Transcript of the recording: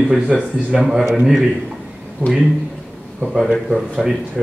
Universitas Islam Ar-Raniry UIN, Bapak Rektor Farid.